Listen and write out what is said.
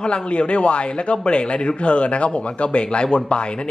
พลัง rear ได้ไวแล้วก็ break ride ในทุก turn นะครับผมมันก็ break ride วนไปนั่น